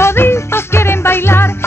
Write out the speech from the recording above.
Toditos quieren bailar.